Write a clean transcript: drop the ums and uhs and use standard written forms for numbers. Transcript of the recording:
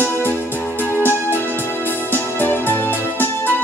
(no speech)